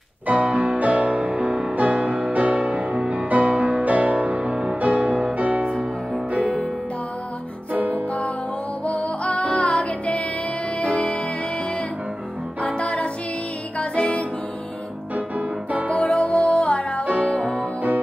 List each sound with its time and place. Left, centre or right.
0.3 s music: right
7.7 s music: right
8.8 s music: left
12.6 s music: left
15.1 s music: right
15.9 s music: left
17.0 s music: right